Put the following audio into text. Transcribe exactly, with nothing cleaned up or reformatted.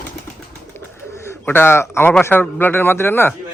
ওটা আমার বাসার ব্লাডের মাদিরা না?